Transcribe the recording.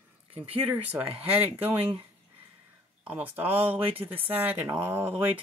computer, so I had it going almost all the way to the side and all the way to